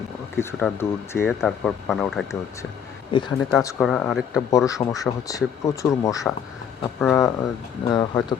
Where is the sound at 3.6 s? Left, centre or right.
Centre.